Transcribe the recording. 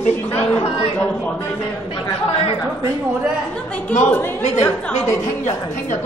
俾佢。佢俾我啫。冇，你哋聽日。